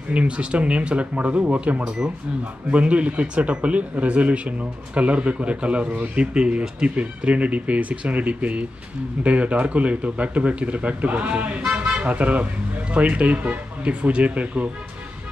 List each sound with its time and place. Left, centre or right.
0.1 s speech: right